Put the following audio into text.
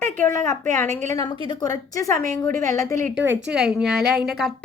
കട്ടയൊക്കെയുള്ള കപ്പയാണെങ്കിൽ നമുക്കിത് കുറച്ച് സമയം കൂടി വെള്ളത്തിലിട്ട് വെച്ച് കഴിഞ്ഞാൽ അതിന്റെ കട്ട